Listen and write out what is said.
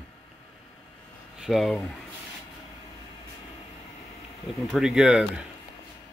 So, looking pretty good.